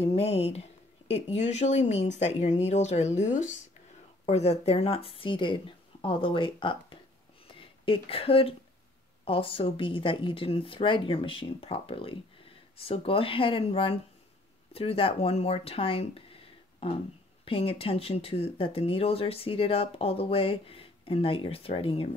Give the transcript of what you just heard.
Made, it usually means that your needles are loose or that they're not seated all the way up. It could also be that you didn't thread your machine properly. So go ahead and run through that one more time, paying attention to that the needles are seated up all the way and that you're threading your